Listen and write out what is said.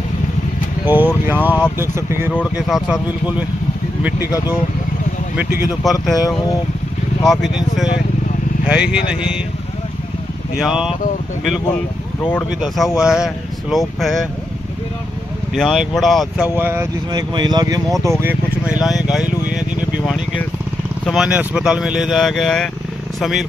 और यहाँ आप देख सकते हैं कि रोड के साथ साथ बिल्कुल मिट्टी की जो परत है वो काफ़ी दिन से है ही नहीं। यहाँ बिल्कुल रोड भी धसा हुआ है, स्लोप है। यहाँ एक बड़ा हादसा हुआ है जिसमें एक महिला की मौत हो गई, कुछ महिलाएं घायल हुई हैं जिन्हें भिवानी के सामान्य अस्पताल में ले जाया गया है। समीर।